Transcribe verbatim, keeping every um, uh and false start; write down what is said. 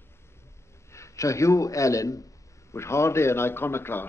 Sir Hugh Allan was hardly an iconoclast.